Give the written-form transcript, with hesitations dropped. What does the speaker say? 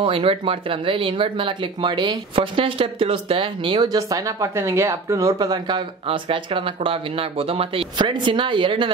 Invite ಮಾಡ್ತೀರಾ ಅಂದ್ರೆ ಇಲ್ಲಿ ಇನ್ವೈಟ್ ಮೇಲೆ ಕ್ಲಿಕ್ ಮಾಡಿ. ಫಸ್ಟ್ನೇ ಸ್ಟೆಪ್ ತಿಳಿಸ್ತೆ, ನೀವು just sign up ಆಗ್ತಾ ನಿಮಗೆ ಅಪ್ ಟು 100 ರೂಪಾಯಿ ತನಕ ಸ್ಕ್ರಾಚ್ ಕಾರ್ಡ್ ಅನ್ನ ಕೂಡ ವಿನ್ ಆಗ್ಬೋದು. ಮತ್ತೆ ಫ್ರೆಂಡ್ಸ್, ಇನ್ನ ಎರಡನೇ